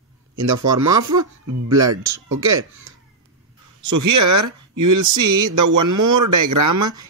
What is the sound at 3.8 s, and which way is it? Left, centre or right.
Speech, right.